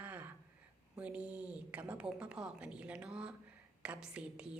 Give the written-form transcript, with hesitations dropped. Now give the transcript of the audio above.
มื้อนี้ก็มาพบมาพ้อกันอีกแล้วเนาะ กับเศรษฐี